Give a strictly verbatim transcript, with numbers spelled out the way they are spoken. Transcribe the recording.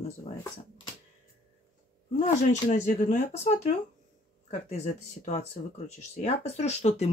Называется. Ну, а женщина здесь говорит, ну, я посмотрю, как ты из этой ситуации выкрутишься. Я посмотрю, что ты